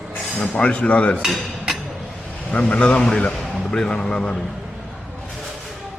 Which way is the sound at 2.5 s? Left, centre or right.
Left.